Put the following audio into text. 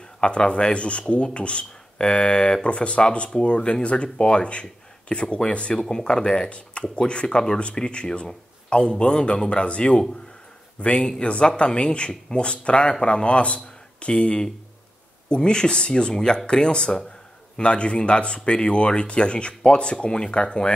Através dos cultos professados por Denizard Hippolyte, que ficou conhecido como Kardec, o codificador do Espiritismo. A Umbanda no Brasil vem exatamente mostrar para nós que o misticismo e a crença na divindade superior e que a gente pode se comunicar com